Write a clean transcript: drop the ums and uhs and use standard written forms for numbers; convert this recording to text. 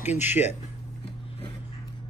Fucking shit.